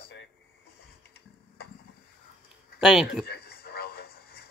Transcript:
Thank you.